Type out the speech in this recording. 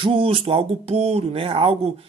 Justo, algo puro, né? Algo